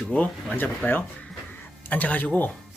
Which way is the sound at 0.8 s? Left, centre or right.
Left.